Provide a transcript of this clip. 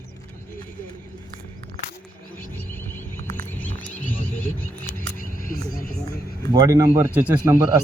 Body number, chassis number.